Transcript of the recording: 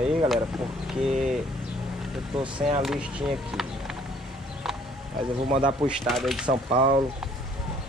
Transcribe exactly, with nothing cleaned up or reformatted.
Aí, galera, porque eu tô sem a listinha aqui. Mas eu vou mandar pro estado aí de São Paulo.